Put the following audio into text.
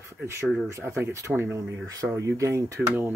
extruders, I think it's 20 millimeters. So you gain 2